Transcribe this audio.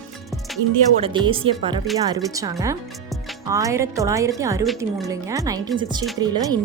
இந்தியாவோட தேசிய பறவையாக அறிவித்தாங்க. 1963ங்க, 1963ல தான்.